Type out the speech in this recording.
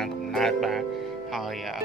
កំណើតបាទហើយ។